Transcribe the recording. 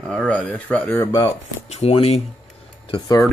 All right, that's right there about 20 to 30.